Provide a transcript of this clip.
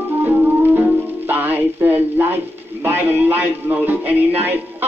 By the light. By the light most any night.